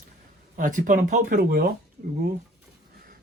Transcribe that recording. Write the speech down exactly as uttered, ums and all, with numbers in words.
아, 지판은 파우페로고요. 그리고.